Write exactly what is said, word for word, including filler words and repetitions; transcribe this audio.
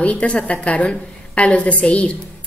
Moabitas atacaron a los de Seir.